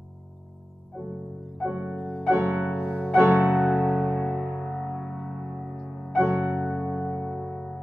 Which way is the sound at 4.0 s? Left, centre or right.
Left.